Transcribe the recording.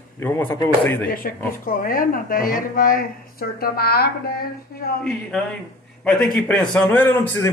Eu vou mostrar pra vocês aí. Deixa aqui escorrendo, daí ele vai soltando a água, daí ele joga. Mas tem que ir prensando ele ou não precisa?